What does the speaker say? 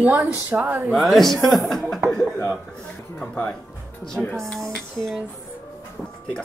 One shot. One shot. No. Kanpai. Cheers. Cheers. Take a